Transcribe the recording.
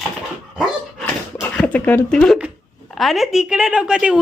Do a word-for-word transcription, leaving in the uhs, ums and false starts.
कसं करते बघ. अरे तिकडे नको ते.